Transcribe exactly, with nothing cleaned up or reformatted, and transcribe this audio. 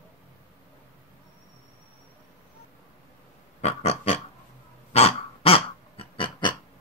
(no speech)